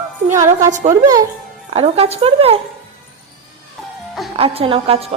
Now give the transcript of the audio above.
তুমি আরো কাজ করবে? আরো কাজ করবে? আচ্ছা নাও, কাজ করো।